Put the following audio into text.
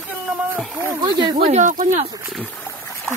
Oye, oye, coñazo.